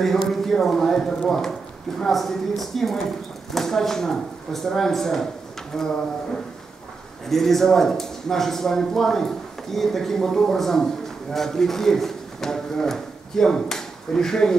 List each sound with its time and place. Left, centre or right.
0.0 s speech: centre
7.2 s a man's voice: centre